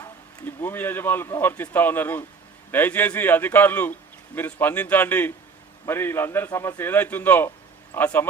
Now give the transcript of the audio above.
ఈ భూమి యజమానులు ప్రవర్తిస్తూ ఉన్నారు. దయచేసి అధికారులు మీరు స్పందించండి. మరి వీళ్ళందరి సమస్య ఏదైతుందో ఆ సమస్య.